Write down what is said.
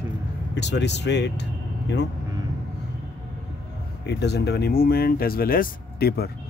It's very straight, you know. It doesn't have any movement as well as taper.